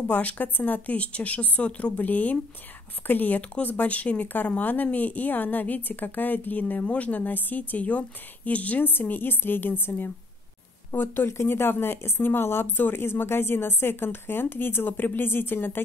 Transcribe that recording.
Рубашка, цена 1600 рублей, в клетку с большими карманами, и она, видите, какая длинная. Можно носить ее и с джинсами, и с леггинсами. Вот только недавно снимала обзор из магазина Second Hand, видела приблизительно.